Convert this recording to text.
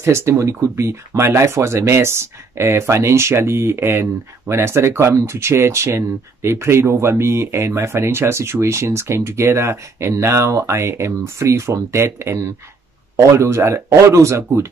Testimony could be, my life was a mess financially, and when I started coming to church and they prayed over me and my financial situations came together, and now I am free from debt, and all those are good.